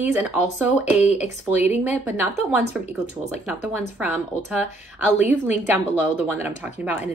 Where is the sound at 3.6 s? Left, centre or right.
Centre.